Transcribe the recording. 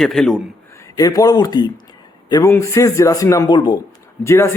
ফেলুন। এর পরবর্তী এবং শেষ যে রাশির নাম বলবো, যে রাশি।